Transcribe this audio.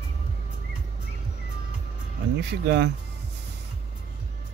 А нифига.